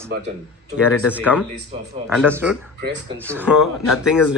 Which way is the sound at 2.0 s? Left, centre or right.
Centre.